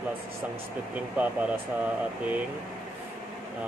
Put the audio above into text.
Plus isang split ring pa para sa ating